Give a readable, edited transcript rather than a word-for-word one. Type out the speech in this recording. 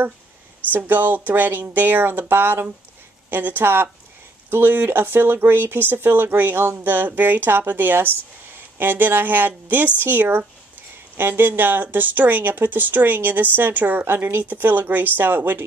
Some gold threading there on the bottom and the top. Glued a filigree, piece of filigree on the very top of this. And then I had this here, and then the string, I put the string in the center underneath the filigree so it would,